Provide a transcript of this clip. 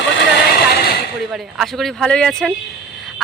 স্বাগত জানাই চায়না পরিবারে। আশা করি ভালোই আছেন।